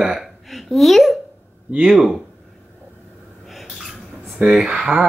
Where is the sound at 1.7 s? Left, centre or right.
Right.